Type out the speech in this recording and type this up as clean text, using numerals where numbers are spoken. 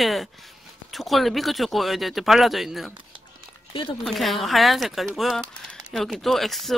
초콜릿, 밀크 초콜릿 이제 발라져 있는 이것도 보세요. 이렇게 하얀 색깔이고요. 여기도 X.